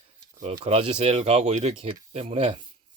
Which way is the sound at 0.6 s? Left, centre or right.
Right.